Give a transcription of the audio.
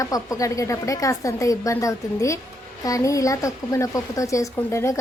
పప్పు కడిగేటప్పుడే కాస్తంత ఇబ్బంది అవుతుంది. కానీ ఇలా తక్కువ మినపప్పుతో చేసుకుంటేనే.